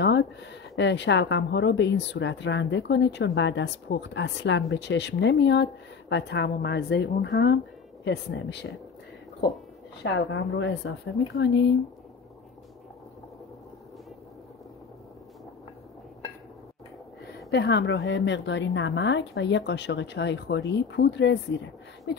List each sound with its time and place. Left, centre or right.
0.0 s speech: left
10.0 s speech: left
17.5 s speech: left